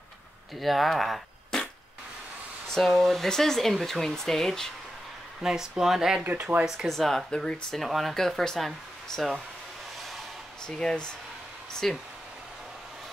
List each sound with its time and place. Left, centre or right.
0.6 s speech: centre
2.7 s speech: centre
5.4 s speech: centre
6.9 s speech: centre
7.2 s speech: centre
7.7 s speech: centre
10.7 s speech: centre